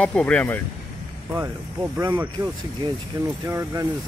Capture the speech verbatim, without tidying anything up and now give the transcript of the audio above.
Qual o problema aí? Olha, o problema aqui é o seguinte, que não tem organização.